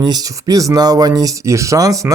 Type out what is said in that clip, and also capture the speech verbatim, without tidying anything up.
Впізнаваність і шанс на